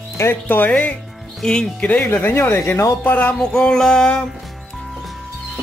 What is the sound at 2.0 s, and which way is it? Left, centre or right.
Speech, left.